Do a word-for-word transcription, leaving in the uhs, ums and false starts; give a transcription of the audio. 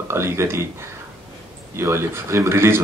अलिकति यो अहिले फिल्म रिलिज।